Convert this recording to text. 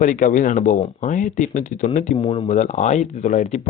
ஆப்பிரிக்காவில் அனுபவம். 1893 முதல் 1910.